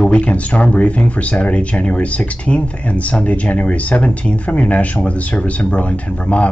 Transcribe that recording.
Weekend storm briefing for Saturday, January 16th and Sunday, January 17th from your National Weather Service in Burlington, Vermont.